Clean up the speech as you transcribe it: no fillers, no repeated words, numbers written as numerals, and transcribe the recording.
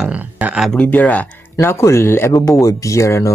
Na abere biara a Nakul ɛbɛbɔ wɔ biara no.